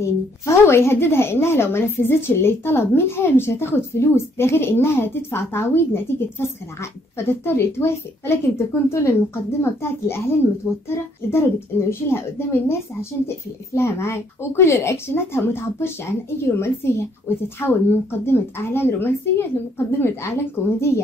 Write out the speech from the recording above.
تاني. فهو يهددها انها لو ما نفذتش اللي طلب منها مش هتاخد فلوس، ده غير انها تدفع تعويض نتيجة فسخ العقد، فتضطر توافق، ولكن تكون طول المقدمة بتاعت الإعلان متوترة لدرجة انه يشيلها قدام الناس عشان تقفل قفلها معاه، وكل رياكشناتها متعبرش عن اي رومانسية، وتتحول من مقدمة إعلان رومانسية لمقدمة إعلان كوميدية.